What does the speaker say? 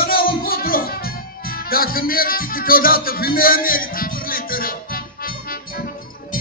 N-am încotro. Dacă merită câteodată, femeia merită pârlită rău.